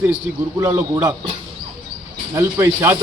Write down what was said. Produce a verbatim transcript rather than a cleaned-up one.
ST గురుకులాల్లో కూడా నలభై శాతం.